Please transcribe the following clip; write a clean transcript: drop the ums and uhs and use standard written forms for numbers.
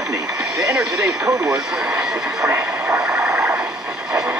To enter today's code word.